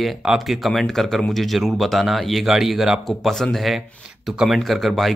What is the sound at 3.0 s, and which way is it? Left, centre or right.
Speech, centre.